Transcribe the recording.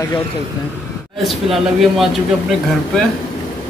आगे और चलते हैं। इस फिलहाल अभी हम आ चुके हैं अपने घर पे।